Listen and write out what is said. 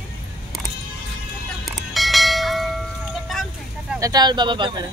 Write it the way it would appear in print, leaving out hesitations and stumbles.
ତା ଟାଉଲ ବାବା ପାଖରେ।